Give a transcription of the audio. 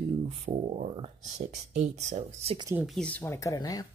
2, 4, 6, 8, so 16 pieces when I cut it in half.